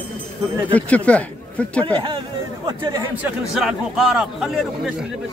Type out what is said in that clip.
في التفاح، في التفاح. والتاريخ مساكن الزرع الفقراء، خلي هذوك الناس اللي.